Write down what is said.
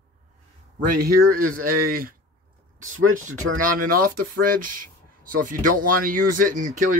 Right here is a switch to turn on and off the fridge. So if you don't want to use it and kill